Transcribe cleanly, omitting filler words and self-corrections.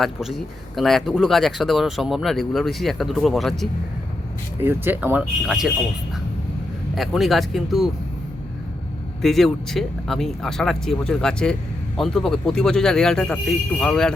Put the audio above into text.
গাছ বসেছি, কারণ এতগুলো গাছ একসাথে বসানো সম্ভব না, রেগুলার বেশি একটা দুটো করে বসাচ্ছি। এই হচ্ছে আমার গাছের অবস্থা। এখনই গাছ কিন্তু তেজে উঠছে। আমি আশা রাখছি এবছর গাছে অন্ততপক্ষে প্রতি বছর যা রেজাল্ট হয় তার থেকে একটু ভালো রেজাল্ট।